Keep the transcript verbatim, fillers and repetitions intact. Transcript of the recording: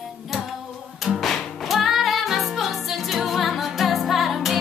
No. What am I supposed to do when the best part of me?